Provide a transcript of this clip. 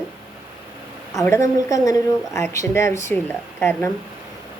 അവിടെ നമ്മൾക്ക് അങ്ങനെ ഒരു ആക്ഷന്റെ ആവശ്യമില്ല. കാരണം.